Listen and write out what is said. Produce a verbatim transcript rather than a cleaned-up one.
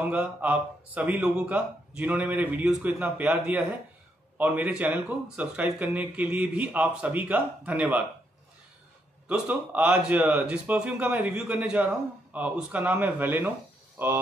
आप सभी लोगों का जिन्होंने मेरे वीडियोस को इतना प्यार दिया है और मेरे चैनल को सब्सक्राइब करने के लिए भी आप सभी का धन्यवाद। दोस्तों, आज जिस परफ्यूम का मैं रिव्यू करने जा रहा हूँ उसका नाम है वेलेनो।